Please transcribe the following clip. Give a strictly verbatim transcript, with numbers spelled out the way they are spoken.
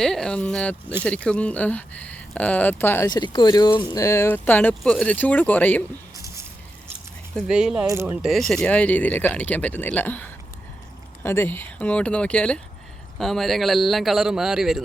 ഉം, ശരിക്കും ആ, ത- ശരിക്കും ഒരു ആ, തണുപ്പ്, ഒരു ചൂട് കുറയും. വെയിലായതുകൊണ്ട് ശരിയായ രീതിയിൽ കാണിക്കാൻ പറ്റുന്നില്ല. അതെ, അങ്ങോട്ട് നോക്കിയാൽ ആ മരങ്ങളെല്ലാം കളറ് മാറി വരുന്നു.